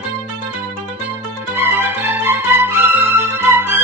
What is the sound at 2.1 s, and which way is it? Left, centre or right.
Music, right.